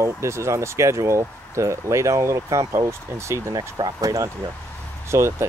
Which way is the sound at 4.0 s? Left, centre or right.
Right.